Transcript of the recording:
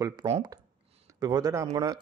Prompt. Before that, I'm gonna